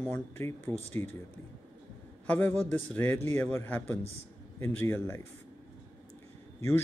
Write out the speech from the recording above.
Promontory posteriorly. However, this rarely ever happens in real life.